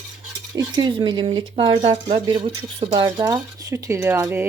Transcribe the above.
200 milimlik bardakla 1,5 su bardağı süt ilave.